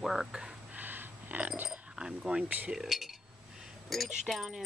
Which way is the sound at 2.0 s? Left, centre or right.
Centre.